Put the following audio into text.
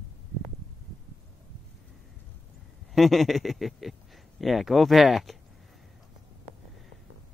Yeah, go back.